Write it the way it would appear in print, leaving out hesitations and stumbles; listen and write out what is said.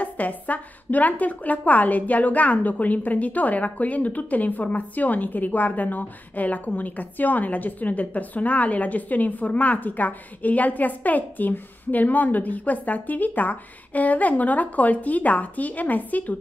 Stessa, durante la quale, dialogando con l'imprenditore, raccogliendo tutte le informazioni che riguardano la comunicazione, la gestione del personale, la gestione informatica e gli altri aspetti del mondo di questa attività, vengono raccolti i dati e messi tutti.